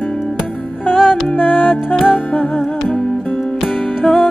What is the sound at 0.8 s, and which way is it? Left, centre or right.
Music, centre.